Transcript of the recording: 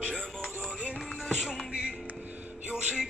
这么多年的兄弟，有谁？